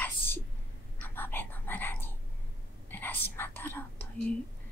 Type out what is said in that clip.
昔、浜辺の村に浦島太郎という。